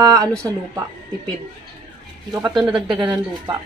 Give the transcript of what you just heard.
Ano sa lupa, tipid. Hindi ko pa ito nadagdagan ng lupa.